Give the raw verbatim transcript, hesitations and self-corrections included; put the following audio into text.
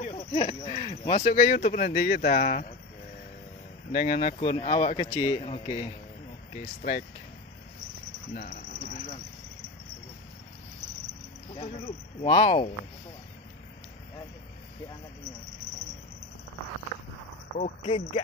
Masuk ke YouTube nanti kita. Dengan akun awak kecil. Oke. Oke, strike. Nah. Wow. Oke.